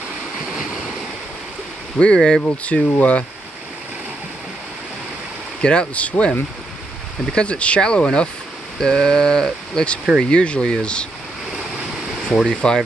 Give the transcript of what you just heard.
We were able to get out and swim, and because it's shallow enough, the Lake Superior usually is 45